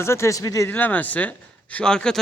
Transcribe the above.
Arıza tespit edilemezse şu arka